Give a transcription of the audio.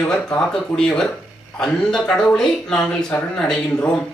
காக்கக்கூடியவர். அந்த கடவுளை நாங்கள் சரண் அடைகின்றோம்.